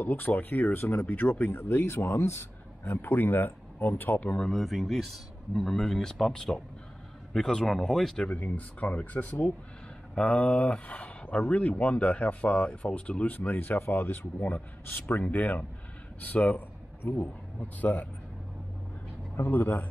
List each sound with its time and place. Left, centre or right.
0.0 s speech: left
4.5 s speech: centre
8.3 s speech: left
13.2 s speech: left
13.7 s speech: left
14.1 s speech: left
16.2 s a sound: left
17.2 s speech: left
19.5 s speech: left